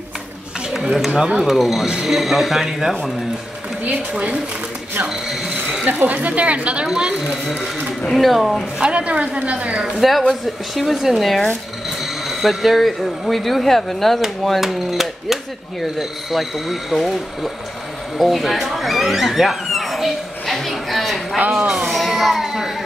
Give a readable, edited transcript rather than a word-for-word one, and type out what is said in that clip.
There's another little one. How tiny that one is. Do you have twins? No. No. Isn't there another one? No. I thought there was another. She was in there. But there, we do have another one that isn't here that's like a week older. Yeah. I think Oh.